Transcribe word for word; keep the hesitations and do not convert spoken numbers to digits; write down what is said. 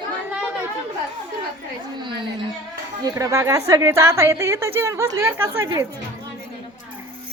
इकडं बघा, सगळेच आता येते, इथं जेवण बसली बरं का सगळेच.